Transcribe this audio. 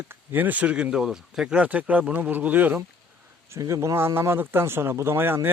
Yeni sürgünde olur. Tekrar tekrar bunu vurguluyorum. Çünkü bunu anlamadıktan sonra budamayı.